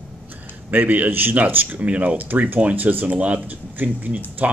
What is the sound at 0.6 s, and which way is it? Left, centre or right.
A man's voice, right.